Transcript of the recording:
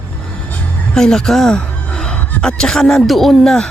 Ay laka. At saka nandoon na.